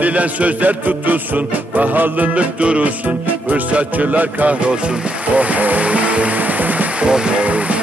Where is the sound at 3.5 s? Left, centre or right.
Right.